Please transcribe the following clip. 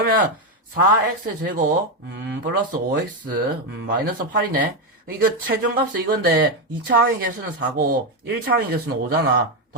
그러면 4x제곱 플러스 5x 마이너스 8이네. 이거 최종값은 이건데 2차항의 계수는 4고 1차항의 계수는 5잖아.